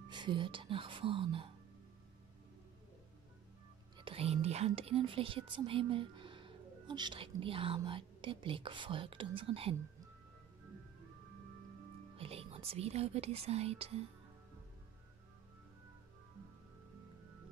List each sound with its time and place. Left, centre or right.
0.1 s speech: centre
4.0 s speech: right
12.2 s speech: right